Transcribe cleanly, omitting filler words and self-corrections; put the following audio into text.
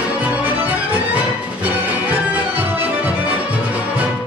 (no speech)